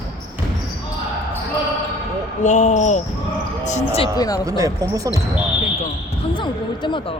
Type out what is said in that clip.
와, 진짜 이쁘게 날았다. 근데 포물선이 좋아. 그러니까 항상 볼 때마다.